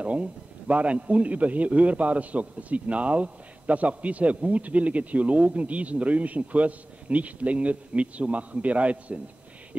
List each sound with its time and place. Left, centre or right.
0.0 s a man's voice: right